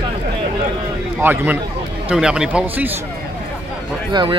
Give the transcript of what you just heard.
Argument, don't have any policies. But there we